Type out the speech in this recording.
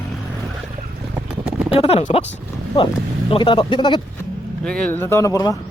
Ayaw ta nang sa box. Wah, ano makita na to? Dito na gid. Ilang taon na porma?